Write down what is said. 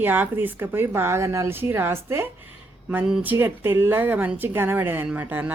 ఈ ఆకు తీసుకుపోయి బాగా నలిసి రాస్తే మంచిగా తెల్లగా మంచిగా కనబడేది అనమాట.